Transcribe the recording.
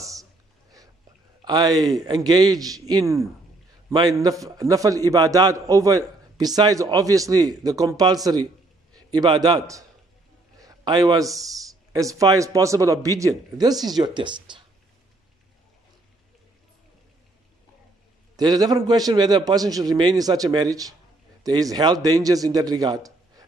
I engage in my nafal ibadat over, besides obviously the compulsory ibadat. I was as far as possible obedient. This is your test. There's a different question whether a person should remain in such a marriage. There is health dangers in that regard.